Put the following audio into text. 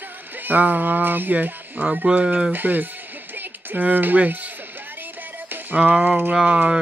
Yeah, I'm perfect. Rich. Alright.